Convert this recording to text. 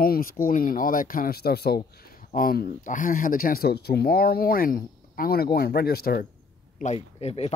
Homeschooling and all that kind of stuff. So I haven't had the chance to. Tomorrow morning, I'm gonna go and register. Like if